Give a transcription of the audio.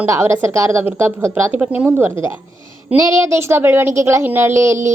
ಅವರ ಸರ್ಕಾರದ ವಿರುದ್ಧ ಬೃಹತ್ ಪ್ರತಿಭಟನೆ ಮುಂದುವರೆದಿದೆ. ನೆರೆಯ ದೇಶದ ಬೆಳವಣಿಗೆಗಳ ಹಿನ್ನೆಲೆಯಲ್ಲಿ.